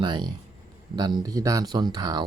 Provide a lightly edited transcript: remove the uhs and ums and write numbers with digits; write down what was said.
ใน ดันที่ด้านส้นเท้า